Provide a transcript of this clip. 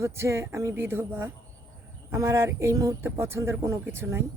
হচ্ছে আমি বিধবা, আমার আর এই মুহূর্তে পছন্দের কোনো কিছু নাই।